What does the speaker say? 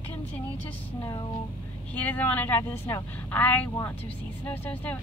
Continue to snow. He doesn't want to drive through the snow. I want to see snow, snow, snow.